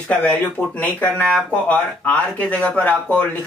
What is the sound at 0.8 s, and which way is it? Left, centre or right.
Speech, left.